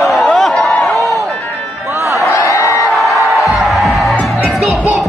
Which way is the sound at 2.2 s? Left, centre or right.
Left.